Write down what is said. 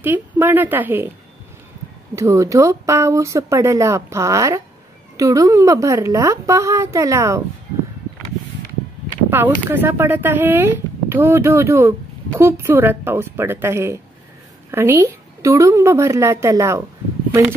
ती म्हणत आहे. धो धो पाऊस पडला फार, तुडुंब भरला पहा तलाव. पाऊस कसा पडत आहे? धो धो धो, खूप जोरात पाऊस पडत आहे आणि तुडुंब भरला तलाव म्हणजे.